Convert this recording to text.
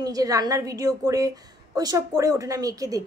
নিজের রান্নার ভিডিও করে, ওইসব করে ওঠে না মেয়েকে দেখে।